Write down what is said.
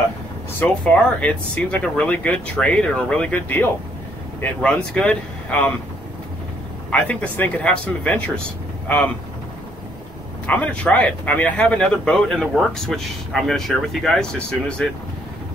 So far, it seems like a really good trade and a really good deal. It runs good. I think this thing could have some adventures. I'm going to try it. I mean, I have another boat in the works, which I'm going to share with you guys as soon as it